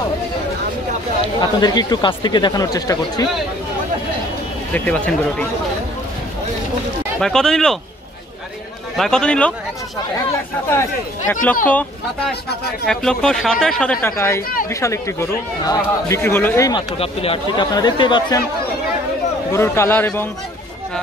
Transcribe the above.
আপনাদেরকে একটু কাছ থেকে দেখানোর চেষ্টা করছি, দেখতে পাচ্ছেন গরুটি। ভাই কত নিল? ভাই কত নিল? 1,27,000 টাকায় বিশাল একটি গরু বিক্রি হলো এই মাত্র গাবতলী হাট থেকে। আপনারা দেখতেই পাচ্ছেন গরুর কালার এবং